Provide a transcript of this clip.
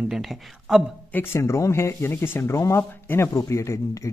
है। अब एक सिंड्रोम है, यानी कि syndrome of inappropriate.